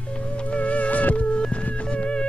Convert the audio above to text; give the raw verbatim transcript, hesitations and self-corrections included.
(no speech)